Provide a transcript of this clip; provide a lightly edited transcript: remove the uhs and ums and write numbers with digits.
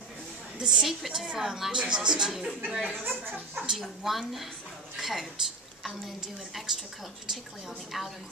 The secret to full-on lashes is to do one coat and then do an extra coat, particularly on the outer